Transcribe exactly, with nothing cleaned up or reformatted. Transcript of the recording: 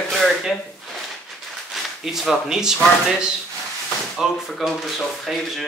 Kleurtje. Iets wat niet zwart is. Ook verkopen ze of geven ze.